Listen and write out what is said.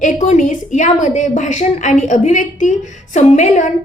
19 यामध्ये भाषण आणि अभिव्यक्ती, संमेलन.